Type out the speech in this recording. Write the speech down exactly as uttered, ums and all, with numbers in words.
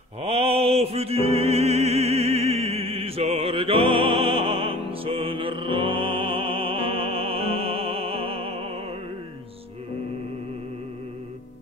Auf dieser ganzen Reise.